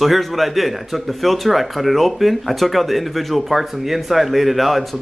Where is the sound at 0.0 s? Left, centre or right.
Centre.